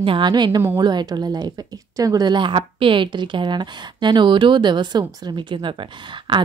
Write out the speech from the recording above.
ഞാനും എന്റെ മോളുമായിട്ടുള്ള ലൈഫ് ഏറ്റവും കൂടുതൽ ഹാപ്പി ആയിട്ടിരിക്കാനാണ് ഞാൻ ഓരോ ദിവസവും ശ്രമിക്കുന്നത്.